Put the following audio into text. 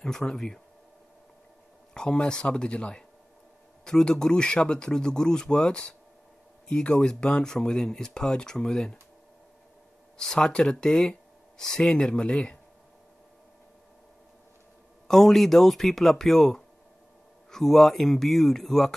In front of you. Haumai Sabd Jalai. Through the Guru's Shabad, through the Guru's words, ego is burnt from within, is purged from within. Sach rate se nirmale. Only those people are pure who are imbued, who are